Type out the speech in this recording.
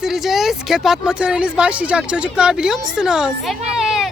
Göstereceğiz. Kep atma töreniniz başlayacak çocuklar, biliyor musunuz? Evet.